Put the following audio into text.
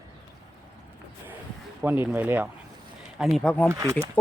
พรวนดินไว้แล้ว อันนี้ผักหอมเป